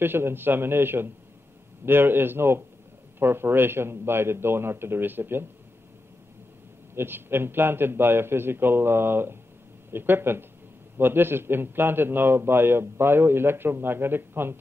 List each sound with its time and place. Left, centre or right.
0.0 s a man's voice: right
7.0 s a man's voice: right